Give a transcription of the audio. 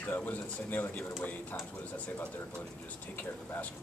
What does it say? They only gave it away 8 times. What does that say about their ability to just take care of the basketball?